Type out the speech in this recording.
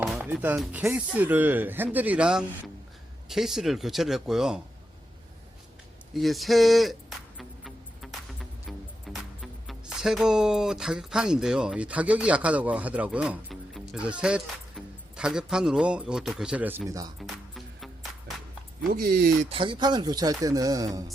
일단 케이스를, 핸들이랑 케이스를 교체를 했고요. 이게 새거 타격판인데요. 이 타격이 약하다고 하더라고요. 그래서 새 타격판으로 이것도 교체를 했습니다. 여기 타격판을 교체할 때는